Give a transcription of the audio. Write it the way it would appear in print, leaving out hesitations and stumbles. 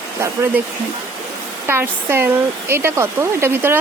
তারপরে দেখুন টার্সেল, এটা কত? এটা ভিতরে।